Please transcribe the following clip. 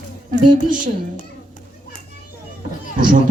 Baby Sen. Prashanta.